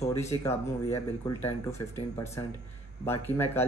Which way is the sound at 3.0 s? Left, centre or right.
Centre.